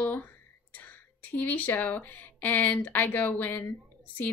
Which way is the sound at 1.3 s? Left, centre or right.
Left.